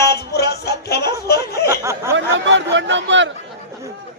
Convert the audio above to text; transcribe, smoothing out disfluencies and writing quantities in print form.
आज पुरा सत्यानाश होईल. 2 number, 2 number.